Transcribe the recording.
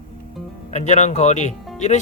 안전한 거리 이런.